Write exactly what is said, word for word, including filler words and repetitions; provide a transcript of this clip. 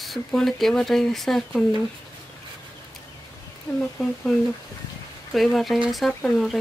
Supone que iba a regresar cuando... No me acuerdo cuando, pero iba a regresar, pero no regresó.